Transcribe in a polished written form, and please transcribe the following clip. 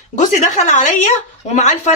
جوزي دخل عليا ومعاه الفرخه.